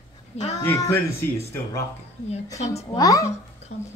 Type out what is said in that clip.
Yeah. You can clearly see it's still rocking. Yeah, comfortable. What? Huh? Comfortable.